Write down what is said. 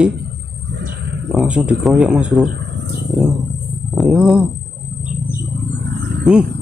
Langsung dikeroyok Mas Bro. Ayo, ayo.